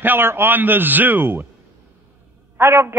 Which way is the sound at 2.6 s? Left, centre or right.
Right.